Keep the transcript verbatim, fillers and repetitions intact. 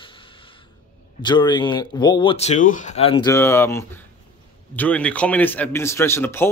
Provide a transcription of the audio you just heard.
During World War Two and um, during the communist administration of Poland.